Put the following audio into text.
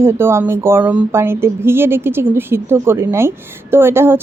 যেহেতু আমি গরম পানিতে ভিজিয়ে রেখেছি কিন্তু সিদ্ধ করি নাই। তো এটা হচ্ছে।